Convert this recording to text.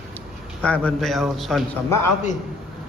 พาเพิ่นไปเอาช้อนส้อมมาเอาพี่